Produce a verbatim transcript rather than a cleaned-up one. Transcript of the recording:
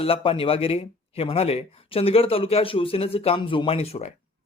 कल्लाप्पा निवागेरे हे म्हणाले, चंदगड तालुक्यात शिवसेनेचं काम जोमाने सुरू आहे.